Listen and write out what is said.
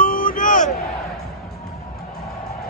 Union!